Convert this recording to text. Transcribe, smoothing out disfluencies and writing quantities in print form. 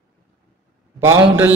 Bound.